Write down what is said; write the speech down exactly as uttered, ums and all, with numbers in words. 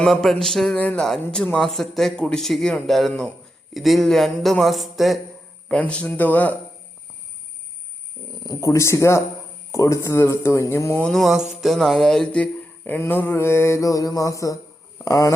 പെൻഷനിൽ അഞ്ച് മാസത്തെ കുടിശ്ശികയുണ്ടായിരുന്നു. ഇതിൽ രണ്ട് മാസത്തെ പെൻഷൻ തുക കുടിശ്ശിക കൊടുത്തു തീർത്തു. ഇനി മൂന്ന് മാസത്തെ നാലായിരത്തി എണ്ണൂറ് രൂപയിൽ ഒരു മാസം ആണ്.